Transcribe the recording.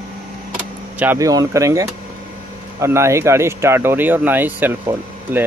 चाबी ऑन करेंगे और ना ही गाड़ी स्टार्ट हो रही है और ना ही सेल्फ ले।